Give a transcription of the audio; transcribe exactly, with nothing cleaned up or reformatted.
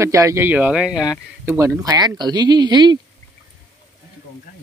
Chơi chơi vừa cái trung bình nó khỏe, anh cười hí hí hí.